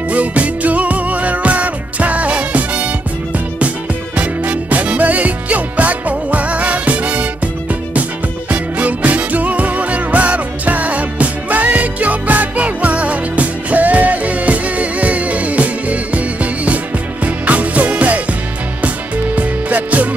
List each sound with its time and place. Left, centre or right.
0.1 s music: right
4.2 s music: right
8.5 s music: right
19.3 s music: right